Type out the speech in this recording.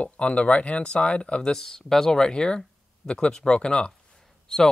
On the right-hand side of this bezel right here, the clip's broken off. So